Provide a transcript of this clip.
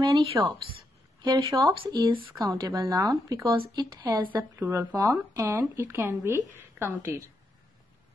Many shops. Here shops is countable noun because it has the plural form and it can be counted.